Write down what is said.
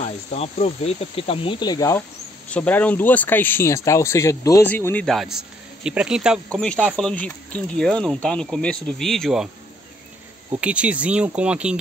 Então aproveita porque tá muito legal. Sobraram duas caixinhas, tá? Ou seja, 12 unidades. E para quem tá, como a gente tava falando de Kingianum, tá? No começo do vídeo, ó, o kitzinho com a King.